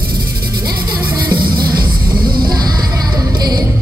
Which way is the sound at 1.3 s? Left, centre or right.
Right.